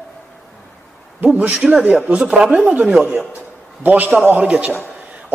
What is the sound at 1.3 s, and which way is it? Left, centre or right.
Speech, right.